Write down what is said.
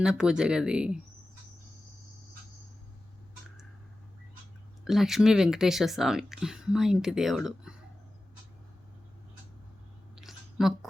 పూజ గది. లక్ష్మీ వెంకటేశ్వర స్వామి మా ఇంటి దేవుడు. మాకు.